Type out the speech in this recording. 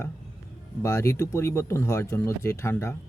বা ঋতু পরিবর্তন হওয়ার জন্য যে ঠান্ডা।